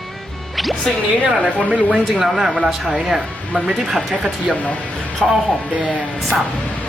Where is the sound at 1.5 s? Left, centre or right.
Centre.